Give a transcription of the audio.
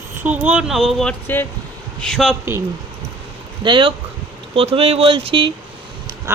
শুভ নববর্ষের শপিং। যাই হোক, প্রথমেই বলছি।